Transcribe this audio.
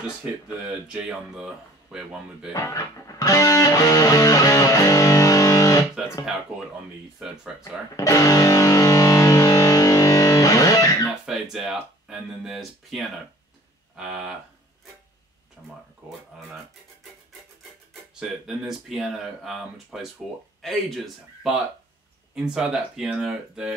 Just hit the G on the where one would be. So that's a power chord on the third fret, sorry. And that fades out, and then there's piano, which I might record, I don't know. So then there's piano, which plays for ages, but inside that piano